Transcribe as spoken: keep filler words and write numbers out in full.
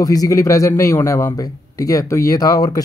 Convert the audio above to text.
Physically present नहीं होना है वहाँ पे, ठीक है। तो ये था। और।